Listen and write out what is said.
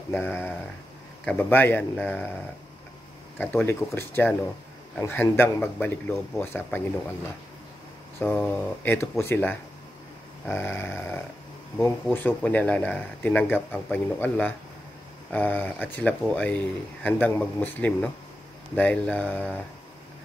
Na kababayan na Katoliko Kristiyano ang handang magbalik loob po sa Panginoong Allah. So, eto po sila. Buong puso po nila na tinanggap ang Panginoong Allah at sila po ay handang magmuslim, no? Dahil